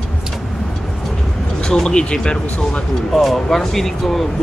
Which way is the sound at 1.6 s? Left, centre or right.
Centre.